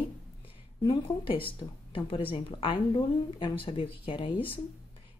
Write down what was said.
Num contexto. Então, por exemplo, einlullen, eu não sabia o que que era isso.